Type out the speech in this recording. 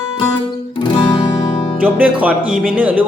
จบด้วยคอร์ด E minor หรือ